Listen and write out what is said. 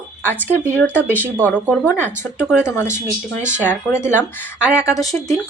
আজকের ভিডিওটা বেশি বড় করব না, ছোট্ট করে তোমাদের সঙ্গে একটুখানি শেয়ার করে দিলাম। আর একাদশীর দিন।